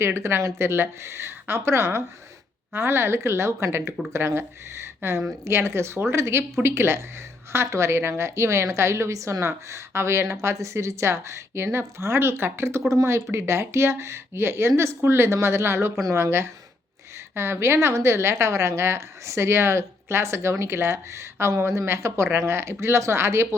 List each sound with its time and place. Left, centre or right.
0.0 s a woman's voice: right